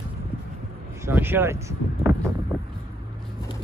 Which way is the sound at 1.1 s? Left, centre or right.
Centre.